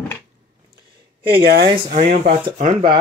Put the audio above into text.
Hey guys, I am about to unbox.